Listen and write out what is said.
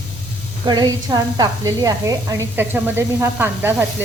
कढई छान तापलेली आहे आणि त्याच्यामध्ये मी हा कांदा घातलेला.